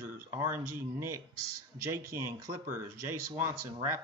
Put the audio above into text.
RNG Knicks, J King Clippers, Jay Swanson Raptors.